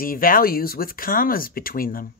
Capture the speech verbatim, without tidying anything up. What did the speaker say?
Values with commas between them.